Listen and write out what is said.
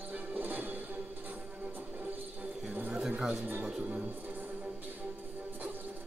Okay, nu wird den Kassenroboter nehmen.